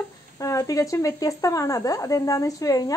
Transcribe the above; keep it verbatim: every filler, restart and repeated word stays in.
തികച്ചും വ്യത്യസ്തമാണത്. അതെന്താണെന്ന് വെച്ച് കഴിഞ്ഞാൽ